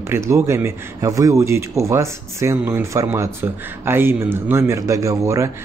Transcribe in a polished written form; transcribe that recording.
Предлогами выудить у вас ценную информацию, а именно номер договора,